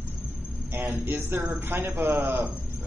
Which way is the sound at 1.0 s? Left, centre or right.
Right.